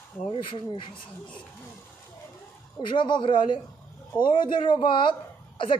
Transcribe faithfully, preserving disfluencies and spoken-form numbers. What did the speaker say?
Уже обобрали. Already robbed.